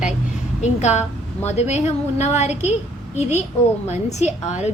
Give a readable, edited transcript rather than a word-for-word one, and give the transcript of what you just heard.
ఇంకా మధుమేహం ఉన్నవారికి ఇది ఓ మంచి ఆరోగ్య.